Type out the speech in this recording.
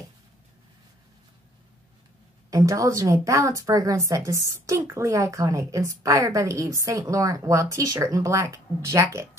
Indulge in a balanced fragrance that distinctly iconic, inspired by the Yves Saint Laurent while t-shirt and black jacket.